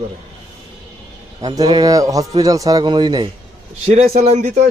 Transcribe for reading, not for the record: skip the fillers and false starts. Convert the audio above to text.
আমাদের হসপিটাল ছাড়া কোনো ই নেই। শিরায় স্যালাইন দিতে হয়।